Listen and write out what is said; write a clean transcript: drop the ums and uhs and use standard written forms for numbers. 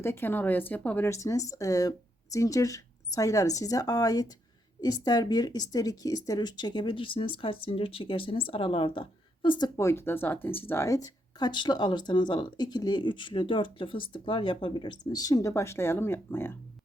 Kenar oyası yapabilirsiniz. Zincir sayıları size ait. İster 1, ister 2, ister 3 çekebilirsiniz. Kaç zincir çekerseniz aralarda. Fıstık boyutu da zaten size ait. Kaçlı alırsanız alın. İkili, üçlü, dörtlü fıstıklar yapabilirsiniz. Şimdi başlayalım yapmaya.